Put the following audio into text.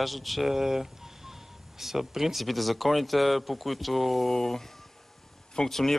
Кажа, че са принципите, законите, по които функционира.